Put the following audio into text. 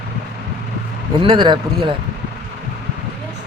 என்னதுடா புரியலை.